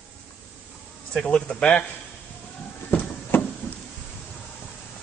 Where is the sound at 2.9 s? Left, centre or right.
Left.